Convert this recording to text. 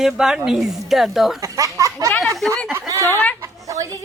এবার নিজ দাদা। কেন তুমি তোমার?